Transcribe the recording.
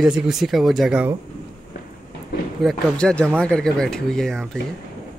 जैसे कि उसी का वो जगह हो, पूरा कब्जा जमा करके बैठी हुई है यहाँ पे ये।